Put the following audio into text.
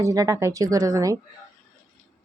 भाजीला टाकायची गरज नाही.